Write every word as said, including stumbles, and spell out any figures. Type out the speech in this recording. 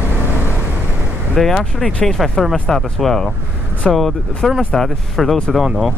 They actually changed my thermostat as well. So the thermostat, if, for those who don't know,